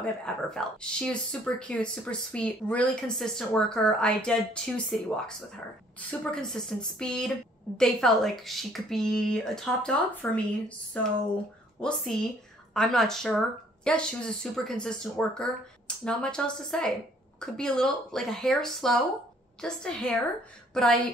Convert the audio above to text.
I've ever felt. She was super cute, super sweet, really consistent worker. I did 2 city walks with her. Super consistent speed. They felt like she could be a top dog for me, so we'll see. I'm not sure. Yeah, she was a super consistent worker. Not much else to say. Could be a little, like a hair slow, just a hair, but I